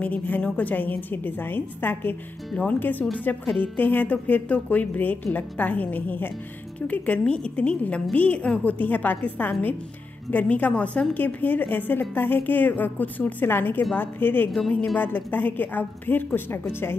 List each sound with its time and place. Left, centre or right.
0.0 s a woman's voice: left